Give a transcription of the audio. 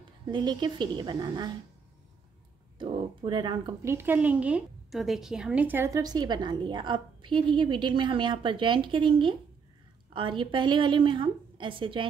फंदे लेके फिर ये बनाना है। तो पूरा राउंड कंप्लीट कर लेंगे। तो देखिए हमने चारों तरफ से ये बना लिया। अब फिर ये मिडिल में हम यहाँ पर ज्वाइंट करेंगे और ये पहले वाले में हम ऐसे ज्वाइंट।